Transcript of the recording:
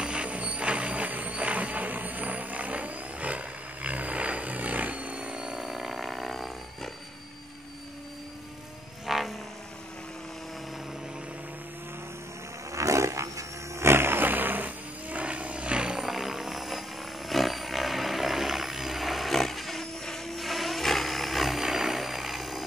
(no speech)